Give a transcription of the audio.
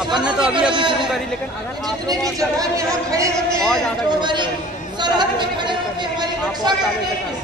अपन ने तो अभी अभी शुरू करी, लेकिन अगर आप लोग और ज़्यादा ग्रोथ करोगे, आप और पहले से करो।